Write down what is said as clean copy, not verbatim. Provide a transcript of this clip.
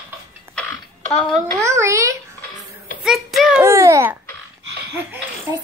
Oh, Lily, sit down.